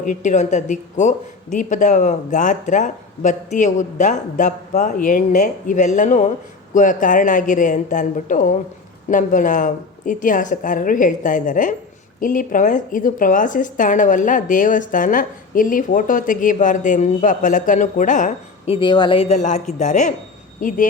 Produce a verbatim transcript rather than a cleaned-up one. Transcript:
ಇಟ್ಟಿರುವಂಥ ದಿಕ್ಕು, ದೀಪದ ಗಾತ್ರ, ಬತ್ತಿಯ ಉದ್ದ, ದಪ್ಪ, ಎಣ್ಣೆ ಇವೆಲ್ಲನೂ ಕಾರಣ ಆಗಿದೆ ಅಂತ ಅಂದ್ಬಿಟ್ಟು ನಮ್ಮ ಇತಿಹಾಸಕಾರರು ಹೇಳ್ತಾ ಇದ್ದಾರೆ. ಇಲ್ಲಿ ಪ್ರವಾ ಇದು ಪ್ರವಾಸಿ ಸ್ಥಾನವಲ್ಲ, ದೇವಸ್ಥಾನ. ಇಲ್ಲಿ ಫೋಟೋ ತೆಗೆಯಬಾರ್ದೆಂಬ ಫಲಕನೂ ಕೂಡ ಈ ದೇವಾಲಯದಲ್ಲಿ ಹಾಕಿದ್ದಾರೆ. ಈ.